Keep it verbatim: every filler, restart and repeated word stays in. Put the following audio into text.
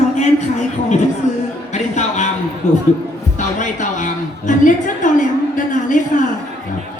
แอนขายของซื้อ อันนี้เต้าอาม เต้าไม่เต้าอาม อันเล่นชั้นเตาแหลมดนาเลยค่ะ ครับ